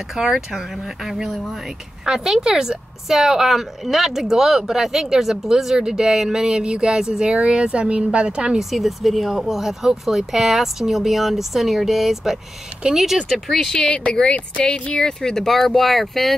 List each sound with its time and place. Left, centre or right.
0.1 s a woman's voice: centre
8.5 s speech: centre
13.7 s speech: centre